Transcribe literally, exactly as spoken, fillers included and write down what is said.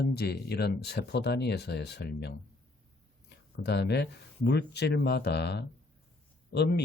이런 세포 단위에서의 설명, 그 다음에 물질마다 음.